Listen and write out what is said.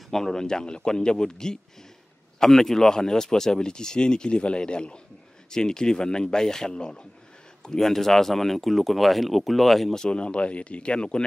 Moom la doon jàngale. Kon njaboot gi am na ci loo xam ne responsabilité ci seeni kilifa lay dellu. Seeni kilifa nañ bàyyi xel loolu. Yonent bi sallallahu alayhi wasallam ne kullukum raahin wa kullu raahin mas'uulun an ra'iyyatihi. Kenn ku.